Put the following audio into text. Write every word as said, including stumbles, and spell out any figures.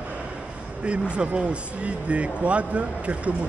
Et nous avons aussi des quads, quelques motos.